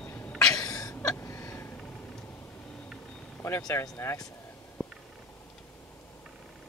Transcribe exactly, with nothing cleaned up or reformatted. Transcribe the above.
I wonder if there was an accident.